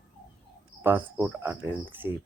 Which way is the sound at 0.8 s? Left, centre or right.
Centre.